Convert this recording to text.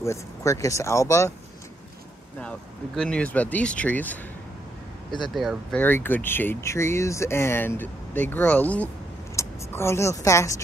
With Quercus alba. Now, the good news about these trees is that they are very good shade trees, and they grow a little faster.